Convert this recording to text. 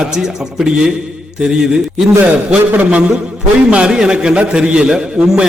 அப்படியே தெரியுது. இந்த புகைப்படம் வந்து பொய் மாதிரி எனக்கு என்ன தெரியல, உண்மை.